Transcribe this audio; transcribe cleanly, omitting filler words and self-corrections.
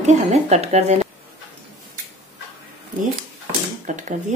के हमें कट कर देना। ये मैंने कट कर दिया।